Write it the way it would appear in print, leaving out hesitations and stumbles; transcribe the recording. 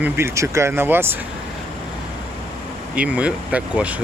Автомобіль чекає на вас. І ми також.